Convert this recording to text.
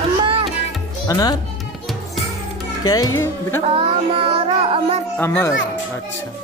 अनार क्या है ये बेटा? अमर। अमर, अच्छा।